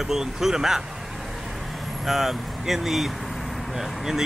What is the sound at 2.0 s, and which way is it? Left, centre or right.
Speech, centre.